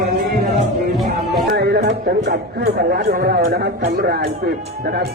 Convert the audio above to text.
วันนี้นะครับมีความ ใจนะครับผมกับชื่อของวัดของเรานะครับสำราญจิตนะครับ